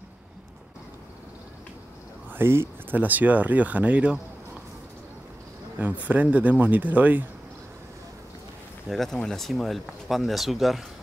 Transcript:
Ahí está la ciudad de Río de Janeiro. Enfrente tenemos Niterói. Y acá estamos en la cima del Pan de Azúcar.